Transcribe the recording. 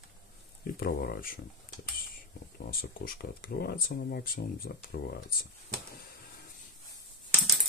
И проворачиваем. То есть вот у нас окошко открывается на максимум, закрывается.